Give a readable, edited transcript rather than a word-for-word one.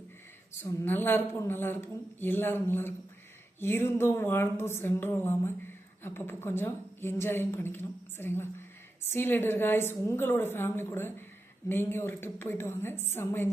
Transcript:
So நல்லா இருப்போம், நல்லா இருப்போம், எல்லோரும் நல்லா இருப்போம். இருந்தும் வாழ்ந்தும் சென்றும் இல்லாமல் அப்பப்போ கொஞ்சம் என்ஜாயும் பண்ணிக்கணும், சரிங்களா? See later guys. உங்களோட ஃபேமிலி கூட நீங்கள் ஒரு ட்ரிப் போயிட்டு வாங்க, செம்ம.